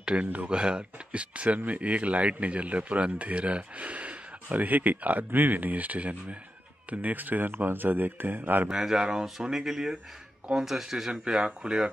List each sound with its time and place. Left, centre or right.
0.0 s a man's voice: centre; by 8.6 s right
8.6 s speech: centre